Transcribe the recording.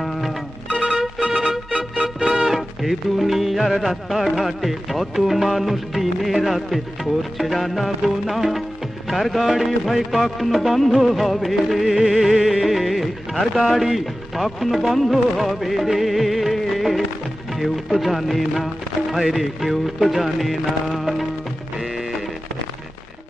এ দুনিয়ার রাস্তাঘাটে কত মানুষ দিনে রাতে করছে জানা গোনা, কার গাড়ি ভাই কখন বন্ধ হবে রে, কার গাড়ি কখন বন্ধ হবে রে, কেউ তো জানে না, হায় রে কেউ তো জানে না।